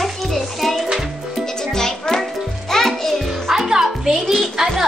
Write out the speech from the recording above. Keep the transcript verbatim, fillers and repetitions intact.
I see this say it's a diaper. That is. I got baby. I got.